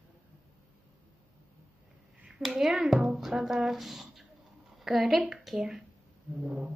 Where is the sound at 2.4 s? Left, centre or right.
Centre.